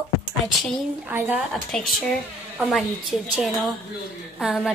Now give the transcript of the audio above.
I got a picture on my YouTube channel. My